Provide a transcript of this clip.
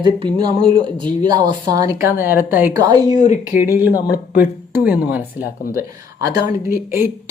പിന്നെ നമ്മളൊരു ജീവിതം അവസാനിക്കാൻ നേരത്തായിരിക്കും ഈ ഒരു കെണിയിൽ നമ്മൾ പെട്ടു എന്ന് മനസ്സിലാക്കുന്നത്. അതാണ് ഇതിൽ ഏറ്റവും.